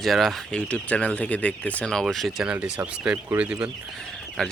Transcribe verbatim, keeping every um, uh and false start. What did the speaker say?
যারা YouTube channel থেকে দেখতেছেন, অবশ্যই চ্যানেলটি সাবস্ক্রাইব করে দিবেন। আর।